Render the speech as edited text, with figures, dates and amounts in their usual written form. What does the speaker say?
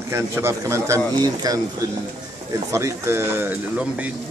كان شباب كمان تانيين، كان في الفريق الاولمبي.